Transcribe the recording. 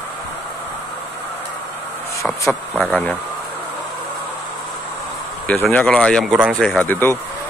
Sat-sat makannya. Biasanya kalau ayam kurang sehat itu